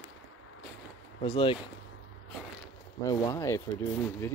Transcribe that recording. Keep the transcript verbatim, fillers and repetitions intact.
Was like my why for doing these videos.